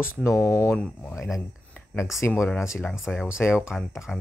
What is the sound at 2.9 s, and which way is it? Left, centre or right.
Speech, centre.